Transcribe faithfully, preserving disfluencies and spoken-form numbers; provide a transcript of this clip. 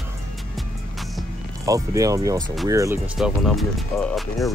Hopefully they don't be on some weird looking stuff when I'm uh, up in here.